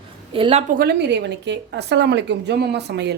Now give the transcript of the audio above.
எல்லா புகழும் இறைவனுக்கே. அஸ்ஸலாமு அலைக்கும். ஜோமம்மா சமையல்.